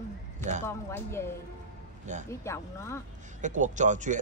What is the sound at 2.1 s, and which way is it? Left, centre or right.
Speech, right.